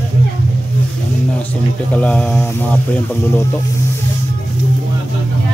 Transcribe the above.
Yan na, simple kala mga pre yung pagluluto.